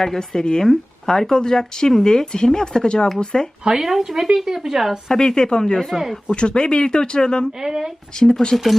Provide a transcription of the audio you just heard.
Göstereyim. Harika olacak. Şimdi sihir mi yapsak acaba Buse? Hayır anneciğim, hep birlikte yapacağız. Ha, birlikte yapalım diyorsun. Evet. Uçurtmayı birlikte uçuralım. Evet. Şimdi poşetlerini